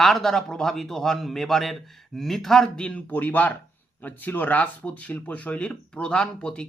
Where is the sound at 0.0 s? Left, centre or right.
Centre.